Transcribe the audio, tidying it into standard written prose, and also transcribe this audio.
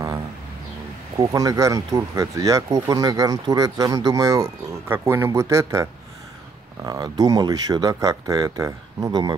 Кухонный гарнитур. Я кухонный гарнитур, это, думаю, какой-нибудь это, думал еще, да, как-то это, ну, думаю,